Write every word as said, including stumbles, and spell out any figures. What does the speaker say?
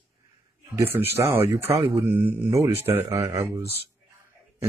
different style, you probably wouldn't notice that I, I was.